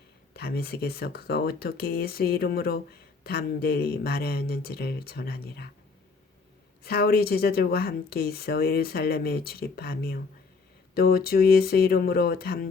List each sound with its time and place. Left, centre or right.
0.3 s speech: left
6.8 s speech: left